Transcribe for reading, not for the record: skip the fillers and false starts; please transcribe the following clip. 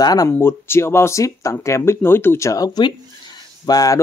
Giá là 1 triệu bao ship, tặng kèm bích nối tụ trở ốc vít. Và.